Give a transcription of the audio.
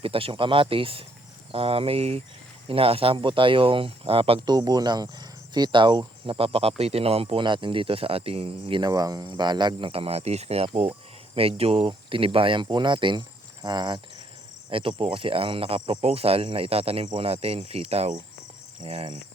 Pitas yung kamatis, may inaasahan po tayong pagtubo ng sitaw na papakapitin naman po natin dito sa ating ginawang balag ng kamatis. Kaya po medyo tinibayan po natin. At ito po kasi ang nakaproposal na itatanim po natin sitaw. Ayan.